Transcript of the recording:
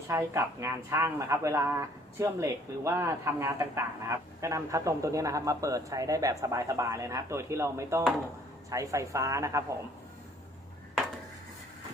ใช้กับงานช่างนะครับ เวลาเชื่อมเหล็กหรือว่าทำงานต่างๆนะครับ ก็นำพัดลมตัวนี้นะครับ มาเปิดใช้ได้แบบสบายๆเลยนะครับ โดยที่เราไม่ต้องใช้ไฟฟ้านะครับผม